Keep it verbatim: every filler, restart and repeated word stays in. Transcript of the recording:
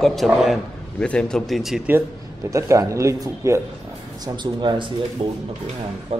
Cấp chấm vn để biết thêm thông tin chi tiết về tất cả những link phụ kiện Samsung Galaxy S bốn mà khách hàng quan.